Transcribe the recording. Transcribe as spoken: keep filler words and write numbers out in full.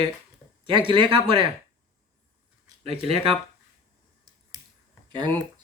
แกงขี้เหล็กครับเมื่อเนี่ย ได้ขี้เหล็กครับ แกง